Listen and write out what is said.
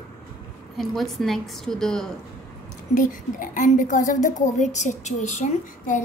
And what's next to the... And because of the COVID situation, there